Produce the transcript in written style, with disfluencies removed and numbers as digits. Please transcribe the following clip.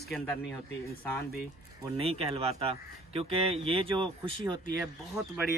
के अंदर नहीं होती, इंसान भी वो नहीं कहलवाता, क्योंकि ये जो खुशी होती है बहुत बड़ी।